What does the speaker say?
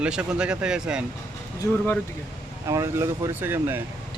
Malaysia কোন জায়গা থেকে গেছেন? জোহর বারু থেকে। আমার লোকের পরিচয় কেমনে?